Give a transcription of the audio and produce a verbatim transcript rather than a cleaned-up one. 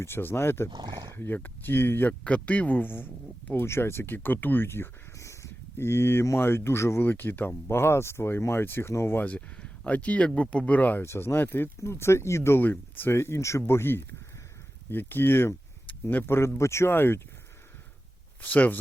Знаєте, як ті, як кати, виходить, які катують їх і мають дуже великі там багатства, і мають всіх на увазі. А ті якби побираються, знаєте, і, ну, це ідоли, це інші боги, які не передбачають все.